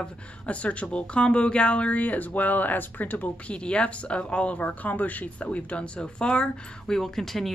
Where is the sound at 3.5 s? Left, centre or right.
Left.